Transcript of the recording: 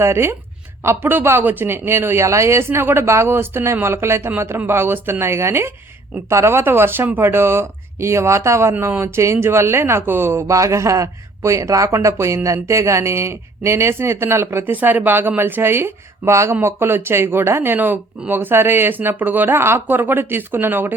అప్పుడు బాగా వచ్చినాయి. నేను ఎలా వేసినా కూడా బాగా వస్తున్నాయి, మొలకలు అయితే మాత్రం బాగా వస్తున్నాయి. కానీ తర్వాత వర్షం పడో ఈ వాతావరణం చేంజ్ వల్లే నాకు బాగా రాకుండా పోయింది. అంతేగాని నేను వేసిన విత్తనాలు ప్రతిసారి బాగా మలిచాయి, బాగా మొక్కలు వచ్చాయి కూడా. నేను ఒకసారి వేసినప్పుడు కూడా ఆకుకూర కూడా తీసుకున్నాను ఒకటి.